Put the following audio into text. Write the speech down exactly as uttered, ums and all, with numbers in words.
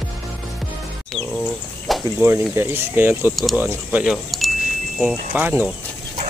So, good morning guys. Ngayon tuturuan ko kayo kung paano.